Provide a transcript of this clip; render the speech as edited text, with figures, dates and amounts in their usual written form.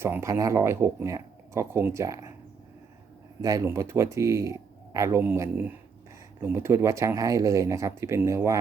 2506 เนี่ยก็คงจะ ได้หลวงพ่อทวดที่อารมณ์เหมือน หลวงพ่อทวดวัดช้างให้เลยนะครับ ที่เป็นเนื้อว่าน